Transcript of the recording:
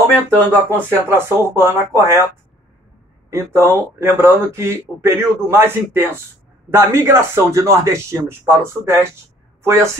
Aumentando a concentração urbana, correto. Então, lembrando que o período mais intenso da migração de nordestinos para o Sudeste foi a